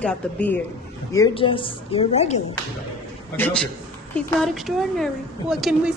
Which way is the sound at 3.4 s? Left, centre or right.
Centre.